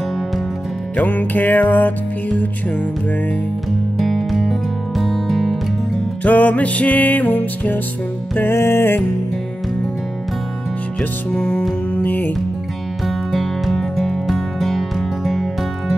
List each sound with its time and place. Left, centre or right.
0.9 s music: left
4.0 s music: centre
6.2 s music: left
8.5 s music: left
11.0 s music: left
11.9 s music: left
13.0 s music: centre